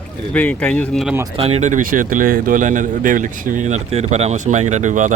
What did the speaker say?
ഇപ്പോൾ ഈ കഴിഞ്ഞ ദിവസം ഇന്നലെ മസ്താനിയുടെ ഒരു വിഷയത്തിൽ ഇതുപോലെ തന്നെ ദേവലക്ഷ്മി നടത്തിയ ഒരു പരാമർശം ഭയങ്കരമായിട്ട് വിവാദം.